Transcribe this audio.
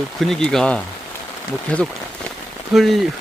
분위기가 뭐 계속.